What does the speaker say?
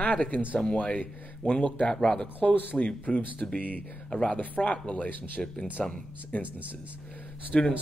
In some way, when looked at rather closely, proves to be a rather fraught relationship in some instances. Students